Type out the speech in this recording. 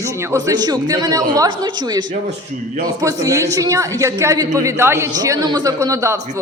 Осадчук, ти мене уважно чуєш? Я вас чую. Я вас Посвідчення, яке відповідає чинному законодавству.